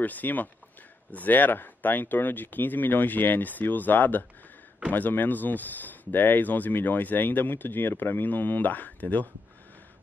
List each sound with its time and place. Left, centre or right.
0.0 s speech: left